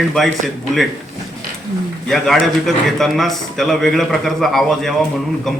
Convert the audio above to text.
Bikes आहेत, bullet, या गाड्या विकत घेतानाच त्याला वेगळ्या प्रकारचा आवाज यावा म्हणून.